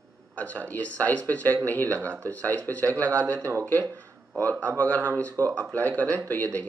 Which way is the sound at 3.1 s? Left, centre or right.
Right.